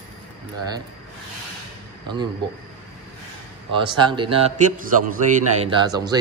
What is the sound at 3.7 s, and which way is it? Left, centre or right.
Speech, centre.